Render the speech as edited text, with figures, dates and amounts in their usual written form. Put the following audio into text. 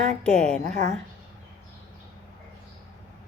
น้าแก่นะคะ